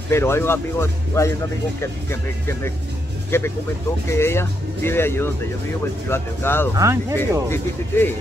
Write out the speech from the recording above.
Pero hay un amigo que me comentó que ella vive allí donde yo vivo, en Ciudad Delgado. Ah, ¿en serio? Sí.